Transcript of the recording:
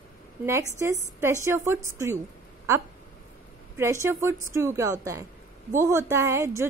Next is pressure foot screw. अब pressure foot screw क्या होता है? वो होता है जो